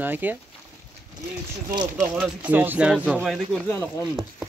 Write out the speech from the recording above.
Aka. Yetishi zo'r, xudo xolasi 2 soat Yetishlari zo'r. Mobaynida ko'rsa ana qonun.